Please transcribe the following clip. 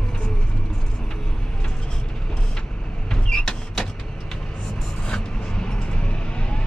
(no speech)